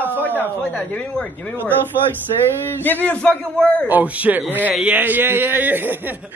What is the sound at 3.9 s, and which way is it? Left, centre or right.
A man's voice, right.